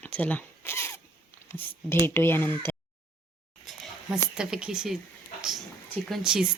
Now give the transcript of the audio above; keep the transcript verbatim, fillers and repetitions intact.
चला, भेटूया नंतर. मस्तपैकी शि चिकन शिज.